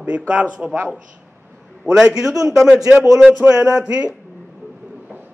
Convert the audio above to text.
બેકાર સ્વભાવ છે. ઓલાએ કીધું હતું ને, તમે જે બોલો છો એનાથી.